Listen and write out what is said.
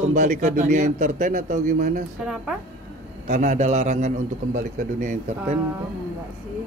Kembali ke dunia entertain atau gimana? Kenapa? Karena ada larangan untuk kembali ke dunia entertain? Enggak sih.